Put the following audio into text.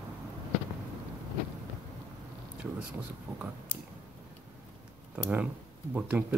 Deixa eu ver se consigo focar aqui. Tá vendo? Botei um